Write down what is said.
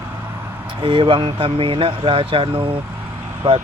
Evaṃ dhammena rājāno